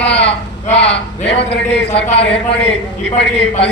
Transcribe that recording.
రేవంత్ రెడ్డి సర్కార్ ఏర్పడి ఇప్పటికీ